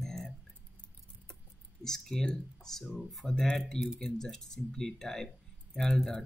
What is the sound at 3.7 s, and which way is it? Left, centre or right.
Speech, centre.